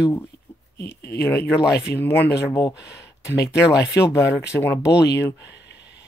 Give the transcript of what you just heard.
your life even more miserable to make their life feel better because they want to bully you.